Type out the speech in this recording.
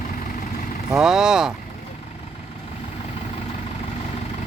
พอ